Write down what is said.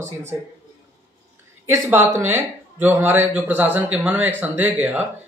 Machine से। इस बात में जो हमारे जो प्रशासन के मन में एक संदेह गया।